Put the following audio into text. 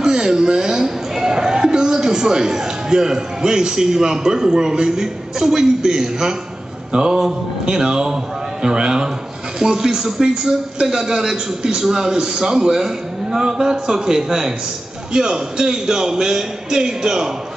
Been, man? We been looking for you. Yeah, we ain't seen you around Burgerworld lately. So where you been, huh? Oh, you know, around. Want a piece of pizza? Think I got extra piece around here somewhere. No, that's okay, thanks. Yo, ding dong, man. Ding dong.